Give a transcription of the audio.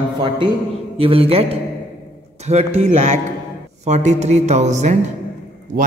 140, you will get 30,43,1.